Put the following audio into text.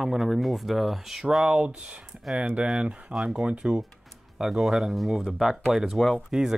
I'm going to remove the shroud, and then I'm going to go ahead and remove the back plate as well. These